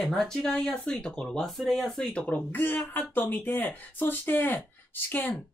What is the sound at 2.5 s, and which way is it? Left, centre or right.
Speech, left.